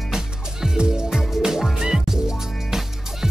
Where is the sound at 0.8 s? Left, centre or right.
Centre.